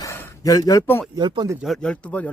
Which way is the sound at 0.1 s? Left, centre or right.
Left.